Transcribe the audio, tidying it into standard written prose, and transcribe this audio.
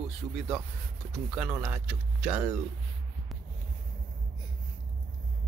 Subito faccio un canonaccio. Ciao!